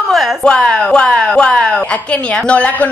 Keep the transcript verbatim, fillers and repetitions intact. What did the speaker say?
Wow, wow, wow. A Kenia no la conozco.